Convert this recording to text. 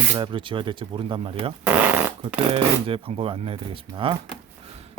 드라이브를 지워야 될지 모른단 말이에요. 그때 이제 방법을 안내해 드리겠습니다.